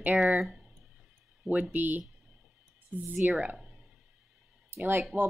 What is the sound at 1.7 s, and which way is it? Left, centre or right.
Speech, right.